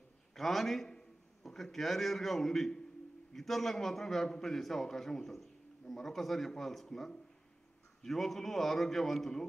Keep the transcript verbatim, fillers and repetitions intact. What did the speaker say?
కానీ ఒక క్యారియర్గా ఉండి ఇతరులకు మాత్రం వ్యాపింపజేసే అవకాశం ఉంటుంది. నేను మరొకసారి చెప్పదలుచుకున్నా, యువకులు ఆరోగ్యవంతులు.